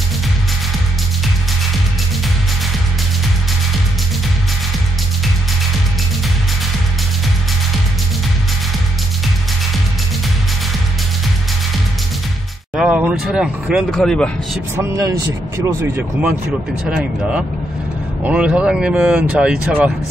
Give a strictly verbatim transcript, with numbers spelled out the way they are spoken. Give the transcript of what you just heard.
자, 오늘 차량 그랜드 카니발 십삼 년식 키로수 이제 구만 킬로 뛴 차량입니다. 오늘 사장님은 자, 이 차가